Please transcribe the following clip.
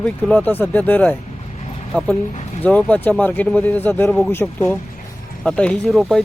रुपये किलो आता सध्या दर आहे. आपण जवळपासच्या मार्केटमध्ये त्याचा दर बघू शकतो. आता ही जी रोपं आहेत.